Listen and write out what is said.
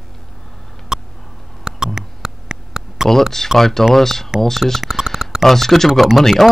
Bullets, $5. Horses. Oh, it's a good job I've got money. Oh,